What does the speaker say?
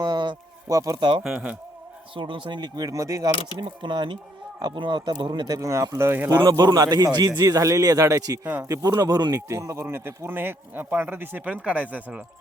वापरतो. हां हां सोडून सनी लिक्विड मध्ये घालून सनी मग पुन्हा आणि आपण आता भरून येते आपलं ह्याला पूर्ण भरून आता ही जी लावायचं आहे. जी झालेली आहे झाडाची ते पूर्ण भरून निघते. पूर्ण भरून येते, पूर्ण हे पांढरं दिसेपर्यंत काढायचं आहे सगळं.